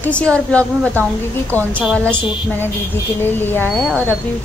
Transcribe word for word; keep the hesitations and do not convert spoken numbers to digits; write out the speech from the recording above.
किसी और ब्लॉग में बताऊंगी कि कौन सा वाला सूट मैंने दीदी के लिए लिया है। और अभी।